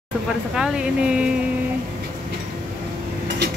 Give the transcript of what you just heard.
Super sekali ini.